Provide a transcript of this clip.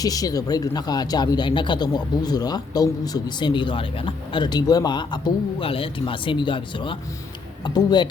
88ဆို break တူနှစ်ခါကြာပြီးတိုင်းနက္ခတ်သုံးဖို့အပူးဆိုတော့3ပူးဆိုပြီးဆင်းပြီးသွားတယ်ဗျာနော်။အဲ့တော့ဒီပွဲမှာအပူးကလည်းဒီမှာဆင်းပြီးသွားပြီဆိုတော့အပူးပဲ။